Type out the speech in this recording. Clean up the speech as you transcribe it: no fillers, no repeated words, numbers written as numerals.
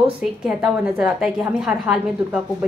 से कहता हुआ नजर आता है कि हमें हर हाल में दुर्गा को।